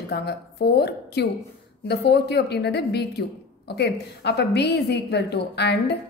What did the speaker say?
இருக்காங்க 4Q. இந்த 4Q அப்படின்றது BQ. Okay, அப்போ B is equal to and.